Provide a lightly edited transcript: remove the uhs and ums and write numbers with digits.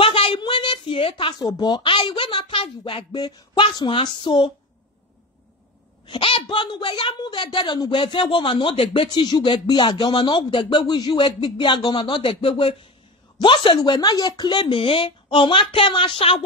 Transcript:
Wa gha mu ẹmwẹ fi haters obọ, a i wẹ na ta ye uwa egbe, wa suẹn so. Ẹbọ ne uwẹ ya mu vbe ẹdẹrriọ ne uwẹ vẹ wẹ ọmwa ne ọ dẹgbe te iye uwẹ gbe iagẹ, ọmwa ne ọ dẹgbe wẹ iye uwẹ gbe igbiagẹ, ọmwa ne ọ dẹgbe wẹ. Vbọsẹ ne uwẹ na ye claim ẹre, ọmwa te ẹmwẹ ashawo